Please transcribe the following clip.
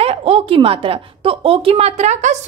है ओ की मात्रा, तो ओ की मात्रा का।